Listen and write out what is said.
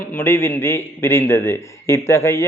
முடிவின்றி விரிந்தது. இத்தகைய